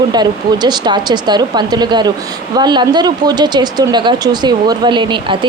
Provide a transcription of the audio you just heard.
ఉంటారు. పూజ స్టార్ట్ చేస్తారు పంతులు గారు. వాళ్ళందరూ పూజ చేస్తుండగా చూసి ఓర్వలేని అతి.